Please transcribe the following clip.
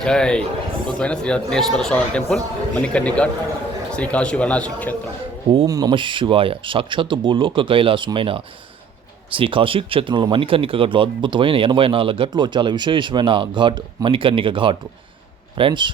జై. అద్భుతమైన శ్రీ రత్నేశ్వర స్వామి టెంపుల్, మణికర్ణిక ఘాట్, శ్రీ కాశీ వారణాసి క్షేత్రం. ఓం నమః శివాయ. సాక్షాత్తు భూలోక కైలాసమైన శ్రీ కాశీక్షేత్రంలో మణికర్ణిక ఘాట్లో అద్భుతమైన 84 ఘాట్లో చాలా విశేషమైన ఘాట్ మణికర్ణిక ఘాట్. ఫ్రెండ్స్.